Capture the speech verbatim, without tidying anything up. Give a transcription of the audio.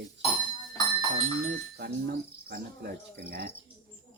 வச்சு கண்ணு கன்னம் கன்னத்தில் வச்சுக்கோங்க.